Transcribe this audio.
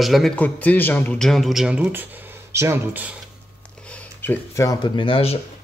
Je la mets de côté, j'ai un doute, j'ai un doute, j'ai un doute, j'ai un doute. Je vais faire un peu de ménage.